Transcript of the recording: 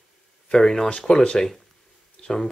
Very nice quality. So I'm